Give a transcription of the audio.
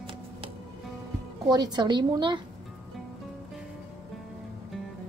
Korica limuna.